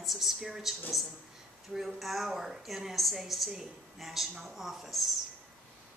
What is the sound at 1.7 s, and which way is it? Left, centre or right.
A woman's voice, centre.